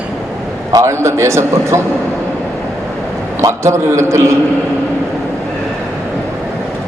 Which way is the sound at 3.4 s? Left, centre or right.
Right.